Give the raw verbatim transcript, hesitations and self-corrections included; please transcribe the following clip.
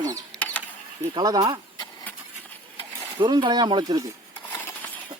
இது களை தான், பெருங்களையாக முளைச்சிருக்கு.